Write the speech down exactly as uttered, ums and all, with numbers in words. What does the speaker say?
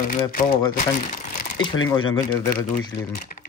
Mehr Power, weil kann ich, ich verlinke euch, dann könnt ihr es besser durchlesen.